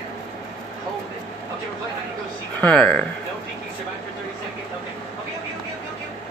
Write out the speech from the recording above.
Hold it. Okay, we're playing hide and go seek. Her. No peeking. Survive for 30 seconds. Okay.